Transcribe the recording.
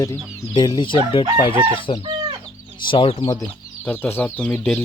जरी डेलीचे अपडेट पाहिजे असेल शॉर्टमध्ये, तर तसा तुम्ही डेली.